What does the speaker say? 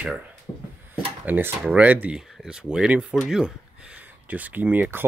And it's ready, it's waiting for you. Just give me a call.